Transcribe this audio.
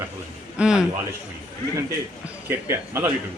పెట్టాలండి. అది వాళ్ళ ఇష్టం. ఎందుకంటే చెప్పా మళ్ళీ రిటర్న్.